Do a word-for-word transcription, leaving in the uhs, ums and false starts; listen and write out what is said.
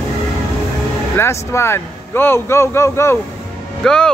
Last one. Go, go, go, go. Go!